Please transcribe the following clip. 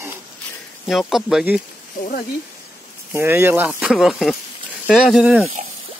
Nyokot bagi. Ora iki. Ngeyel lapar. Aja aja.